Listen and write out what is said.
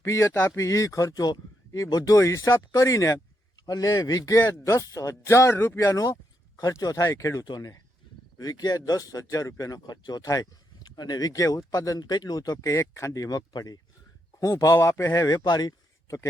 પિયત આપી એ ખર્ચો, એ બધો હિસાબ કરીને એટલે વીઘે 10,000 રૂપિયાનો ખર્ચો થાય ખેડૂતોને. વીઘે 10,000 રૂપિયાનો ખર્ચો થાય. અને વીઘે ઉત્પાદન કેટલું? તો કે એક ખાંડી મગફળી. શું ભાવ આપે છે વેપારી? તો કે